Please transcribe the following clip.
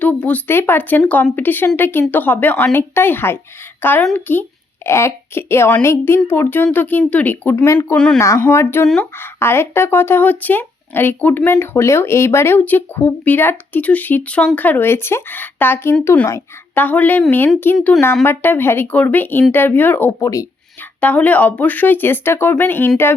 তো বুঝতেই পারছেন, কম্পিটিশানটা কিন্তু হবে অনেকটাই হাই। কারণ কি, অনেক দিন পর্যন্ত কিন্তু রিক্রুটমেন্ট কোনো না হওয়ার জন্য। আরেকটা কথা হচ্ছে, রিক্রুটমেন্ট হলেও এইবারেও যে খুব বিরাট কিছু সিট সংখ্যা রয়েছে তা কিন্তু নয়। তাহলে মেন কিন্তু নাম্বারটা ভ্যারি করবে ইন্টারভিউর ওপরেই। তাহলে অবশ্যই চেষ্টা করবেন ইন্টারভিউ।